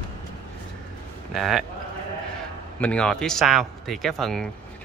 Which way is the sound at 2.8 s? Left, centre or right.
Centre.